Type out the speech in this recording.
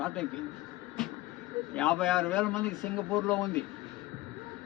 Start అయిపోయింది. 56,000 మందికి సింగపూర్లో ఉంది.